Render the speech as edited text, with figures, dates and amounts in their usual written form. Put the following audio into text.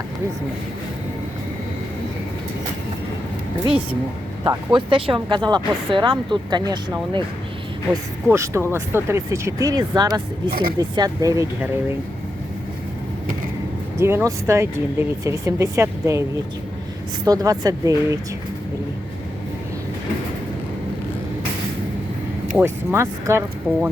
Візьму. Візьму. Так, ось те, що я вам казала по сирам. Тут, звісно, у них ось коштувало 134, зараз 89 гривень. 91, дивіться, 89, 129 гривень. Ось маскарпоне.